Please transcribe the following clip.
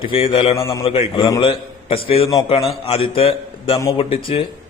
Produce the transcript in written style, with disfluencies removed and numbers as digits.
ചെയ്താലാണ് നമ്മൾ കഴിക്കുന്നത്. നമ്മൾ ടെസ്റ്റ് ചെയ്ത് നോക്കാണ്. ആദ്യത്തെ ദമ്മ് പൊട്ടിച്ച്.